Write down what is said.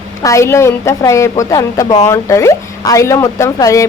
ఆయిల్లో ఎంత ఫ్రై అయిపోతే అంత బాగుంటుంది. ఆయిల్లో మొత్తం ఫ్రై.